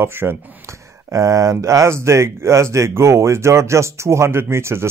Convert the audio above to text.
Option. And as they go, they are just 200 meters.